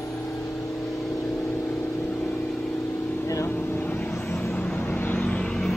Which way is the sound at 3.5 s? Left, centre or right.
Left.